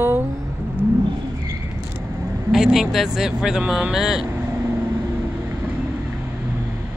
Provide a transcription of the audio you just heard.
I think that's it for the moment.